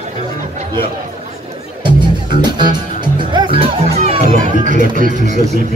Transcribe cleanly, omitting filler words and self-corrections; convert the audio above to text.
Ya. Alambic lakaet tous azimuts.